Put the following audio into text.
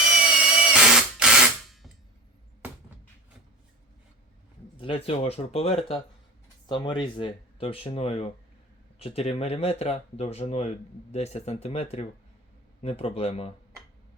Для цього шуруповерта саморізи товщиною 4 мм, довжиною 10 см не проблема.